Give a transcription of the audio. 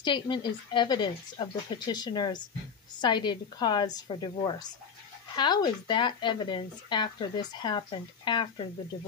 Statement is evidence of the petitioner's cited cause for divorce. How is that evidence after this happened after the divorce?